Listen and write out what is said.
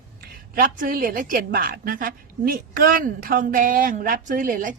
รับซื้อเหรียญละ 7 บาทนะคะ นิกเกิลทองแดง รับซื้อเหรียญละ